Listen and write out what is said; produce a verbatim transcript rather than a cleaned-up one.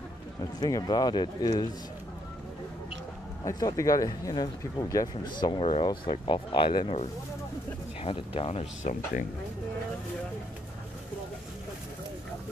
The thing about it is, I thought they got it, you know, people get from somewhere else, like off island or handed down or something.